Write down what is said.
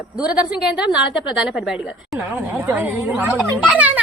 ദൂരദർശൻ കേന്ദ്രം നാളത്തെ പ്രധാന പരിപാടികൾ.